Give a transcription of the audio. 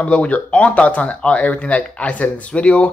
Below with your own thoughts on everything that I said in this video.